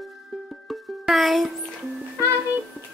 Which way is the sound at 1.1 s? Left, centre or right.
Centre.